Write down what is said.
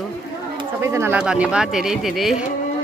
सबैजनालाई धन्यवाद धेरै धेरै।